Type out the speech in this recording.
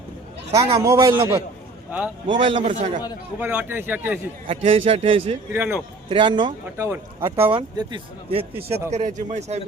सांगा mobile number. Mobile number सांगा. Mobile 8888. 8888. 93. 93. 58. 58. 33. 33. शेतकऱ्याची म्हैस आहे.